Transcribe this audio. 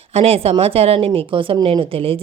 అనే సమాచారాన్ని మీకోసం నేను తెలియజేస్తాను.